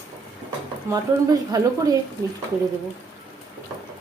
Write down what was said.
Mutton বেশ ভালো করে মিক্স করে দেবো।